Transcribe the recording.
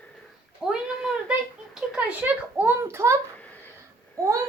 Oyunumuzda 2 kaşık, 10 top, 10.